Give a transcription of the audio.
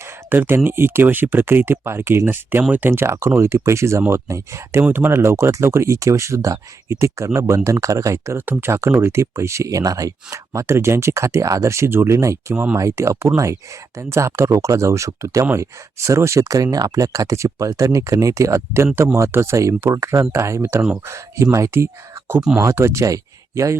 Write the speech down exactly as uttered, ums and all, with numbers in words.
तर त्यांनी ई के Y C प्रक्रिया इथे पार केली नसते, त्यामुळे त्यांच्या अकाउंटवर इथे पैसे जमा होत नाही. त्यामुळे तुम्हाला लवकरात लवकर ई के वाय सीसुद्धा इथे करणं बंधनकारक आहे, तरच तुमच्या अकाउंटवर इथे पैसे येणार आहे. मात्र ज्यांचे खाते आधारशी जोडले नाही किंवा माहिती अपूर्ण आहे त्यांचा हप्ता रोखला जाऊ शकतो. त्यामुळे सर्व शेतकऱ्यांनी आपल्या खात्याची पडताळणी करणे ते अत्यंत महत्त्वाचं आहे, इम्पॉर्टंट आहे. मित्रांनो, ही माहिती खूप महत्त्वाची आहे. या.